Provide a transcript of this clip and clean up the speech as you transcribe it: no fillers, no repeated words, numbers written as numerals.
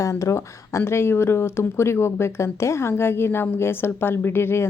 ಅಂದರು. ಅಂದರೆ ಇವರು ತುಮಕೂರಿಗೆ ಹೋಗ್ಬೇಕಂತೆ, ಹಾಗಾಗಿ ನಮಗೆ ಸ್ವಲ್ಪ ಅಲ್ಲಿ ಬಿಡಿರಿ.